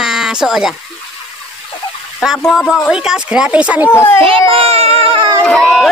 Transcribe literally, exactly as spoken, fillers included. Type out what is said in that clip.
Masuk aja. Rapopo, iki kaos gratisan nih, Bos.